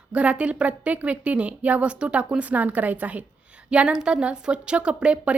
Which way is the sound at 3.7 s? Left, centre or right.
Centre.